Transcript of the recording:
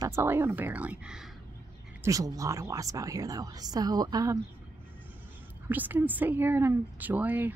That's all I own, apparently. There's a lot of wasps out here, though. So, I'm just gonna sit here and enjoy.